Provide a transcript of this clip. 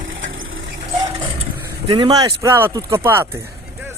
Ти не маєш права тут копати.